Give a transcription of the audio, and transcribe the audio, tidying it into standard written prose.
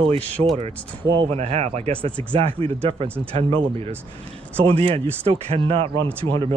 Shorter. It's 12 and a half. I guess that's exactly the difference in 10 millimeters. So in the end, you still cannot run a 200